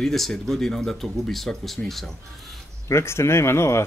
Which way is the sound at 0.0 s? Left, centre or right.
Centre.